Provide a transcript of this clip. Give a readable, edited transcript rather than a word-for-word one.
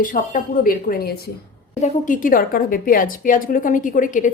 সবটা পুরো বের করে নিয়েছি। দেখো কি কি দরকার হবে। পেঁয়াজগুলোকে আমি কি করে কেটে।